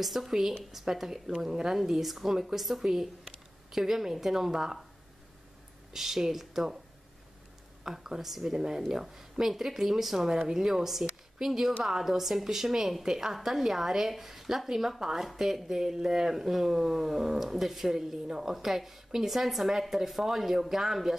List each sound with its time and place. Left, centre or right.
0.0 s a woman's voice: centre
1.8 s a woman's voice: centre
5.9 s a woman's voice: centre
7.8 s a woman's voice: centre
17.9 s a woman's voice: centre